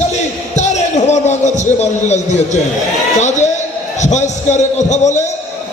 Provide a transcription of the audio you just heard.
তারেক রহমান বাংলাদেশের মানুষের কাছে দিয়েছেন। কাজে সংস্কারের কথা বলে।